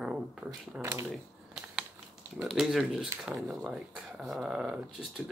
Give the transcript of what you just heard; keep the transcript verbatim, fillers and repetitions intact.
Own personality. But these are just kind of like, uh, just do